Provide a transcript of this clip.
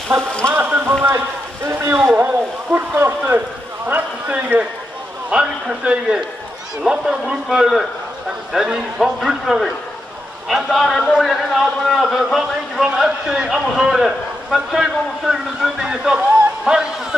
Met Maarten van Wijk, Emiel Hol, Koen Kosten, Frank Verstegen, Mark Verstegen, Lambert Broekmeulen en Danny van Doesburg. En daar een mooie inhaalmanoeuvre van eentje van FC Ammerzoden. Met 727 is dat Mark Verstegen.